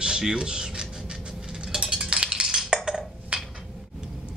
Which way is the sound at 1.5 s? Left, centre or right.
Centre.